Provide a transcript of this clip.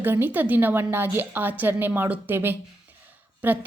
ಗಣಿತ ದಿನವನ್ನಾಗಿ ಆಚರಣೆ ಮಾಡುತ್ತೇವೆ. ಪ್ರತಿ.